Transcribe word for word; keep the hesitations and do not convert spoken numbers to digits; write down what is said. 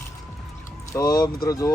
તો મિત્રો, જુઓ.